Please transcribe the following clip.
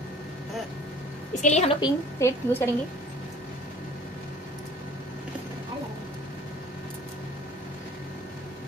इसके लिए हम लोग pink thread use करेंगे।